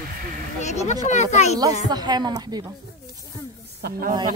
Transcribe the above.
هذه باقا ما طايبه. الله الصحة يا ماما حبيبه. الصحة.